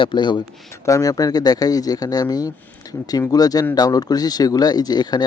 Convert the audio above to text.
Apply হবে। তো আমি আপনাদেরকে দেখাই, এই যে এখানে আমি থিমগুলো যে ডাউনলোড করেছি সেগুলো এই যে এখানে।